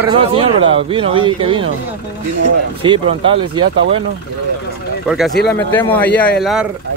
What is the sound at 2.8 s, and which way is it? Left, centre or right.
Speech, centre.